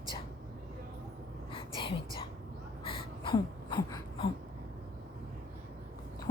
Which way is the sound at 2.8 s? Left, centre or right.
Centre.